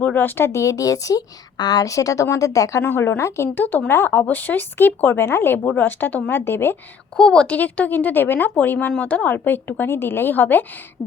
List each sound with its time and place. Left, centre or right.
0.0 s speech: left
0.6 s speech: left
2.8 s a woman's voice: left
3.5 s a woman's voice: left
6.4 s speech: left
7.2 s a woman's voice: centre; by 10.7 s left